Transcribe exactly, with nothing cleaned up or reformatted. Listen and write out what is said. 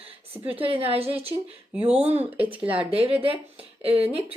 Spiritüel enerjiler için yoğun etkiler devrede. E, Neptün